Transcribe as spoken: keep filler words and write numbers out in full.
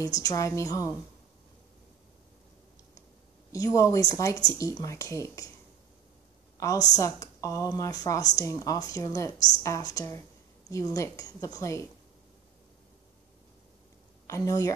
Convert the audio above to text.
To drive me home. You always like to eat my cake. I'll suck all my frosting off your lips after you lick the plate. I know your